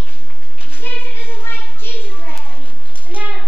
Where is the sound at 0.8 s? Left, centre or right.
Left.